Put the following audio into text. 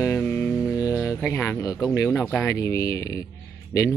Khách hàng ở Cốc Lếu Lào Cai thì đến.